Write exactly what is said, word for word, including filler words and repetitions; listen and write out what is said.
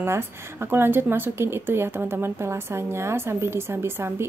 Aku lanjut masukin itu ya teman-teman pelasannya sambil disambi-sambi.